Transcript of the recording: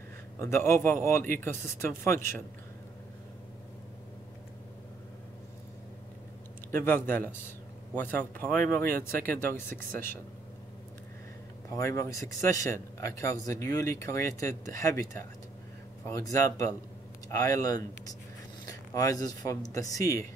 on the overall ecosystem function. Nevertheless, what are primary and secondary succession? Primary succession occurs in newly created habitat. For example, island rises from the sea.